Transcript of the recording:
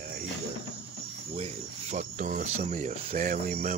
He done went and fucked on some of your family members.